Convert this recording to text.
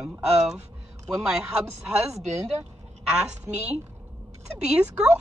Of when my husband asked me to be his girlfriend.